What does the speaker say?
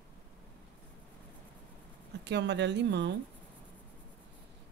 Aqui é o amarelo limão.